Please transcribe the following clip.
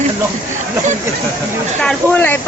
ลง อาจารย์พูดอะไร